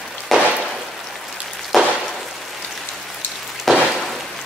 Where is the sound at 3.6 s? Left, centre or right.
Centre.